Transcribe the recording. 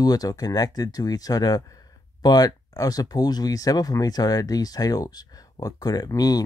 Are connected to each other, but are supposedly separate from each other, these titles. What could it mean?